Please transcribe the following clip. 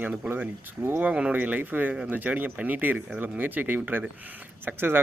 அது போல் தான் நீ ஸ்லோவாக உன்னுடைய லைஃப் அந்த ஜேர்னியை பண்ணிகிட்டே இருக்கு. அதில் முயற்சியை கைவிட்டுறாது. சக்ஸஸ்.